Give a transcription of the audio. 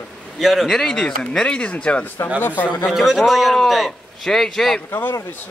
Yarın. Nereye gidiyorsun? Nereye gidiyorsun Cevat Usta? İstanbul'a fabrika. Etivedim ben yarın buradayım. Şey. Fabrika var orada.